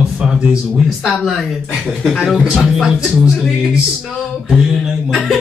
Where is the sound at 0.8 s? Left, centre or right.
Centre.